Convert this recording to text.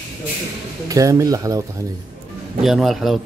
كامل لحلاوة طحينية. دي أنواع الحلاوة.